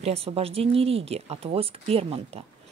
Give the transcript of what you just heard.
При освобождении Риги от войск Бермонта.